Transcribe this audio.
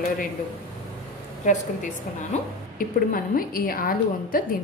2 రస్కులు తీసుకున్నాను. ఇప్పుడు మనము ఈ ఆలు అంతా దీంట్లో.